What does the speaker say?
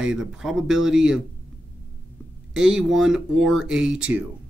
The probability of A1 or A2.